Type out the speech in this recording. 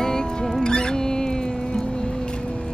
Making me.